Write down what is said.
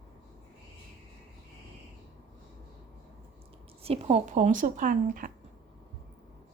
16 ผงสุพรรณค่ะ